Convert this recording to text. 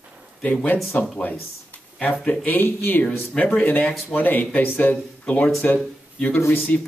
They went someplace. After 8 years, remember in Acts 1:8, they said, the Lord said, you're going to receive